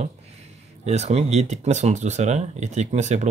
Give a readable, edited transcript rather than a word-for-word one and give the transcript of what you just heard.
వేసుకుని ఈ థిక్నెస్ ఉంది చూసారా, ఈ థిక్నెస్ ఎప్పుడు.